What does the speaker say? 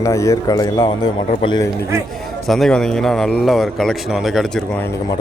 ஏற்காலையெல்லாம் வந்து மட்றப்பள்ளியில் இன்றைக்கி சந்தைக்கு வந்தீங்கன்னா நல்ல ஒரு கலெக்ஷன் வந்து கிடச்சிருக்கும் இன்றைக்கி.